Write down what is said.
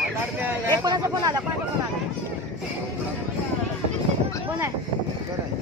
हे कोणाचा फोन आला? कोणाचा फोन आला? कोण आहे?